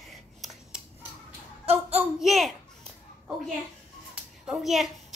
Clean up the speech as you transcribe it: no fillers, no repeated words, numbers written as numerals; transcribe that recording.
Oh, oh yeah. Oh yeah. Oh yeah.